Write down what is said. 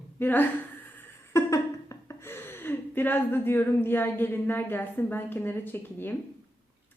Biraz da diyorum diğer gelinler gelsin, ben kenara çekileyim.